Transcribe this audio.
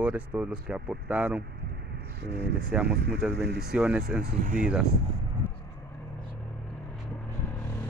Todos los que aportaron. Deseamos muchas bendiciones en sus vidas.